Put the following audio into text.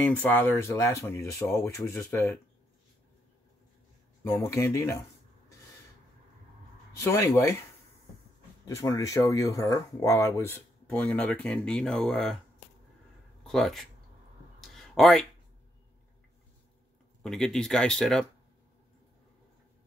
Same father as the last one you just saw, which was just a normal Candino. So anyway, just wanted to show you her while I was pulling another Candino clutch. All right, I'm going to get these guys set up.